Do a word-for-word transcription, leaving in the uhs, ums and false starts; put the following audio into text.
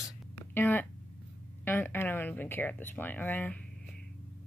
You know what? I don't even care at this point, okay?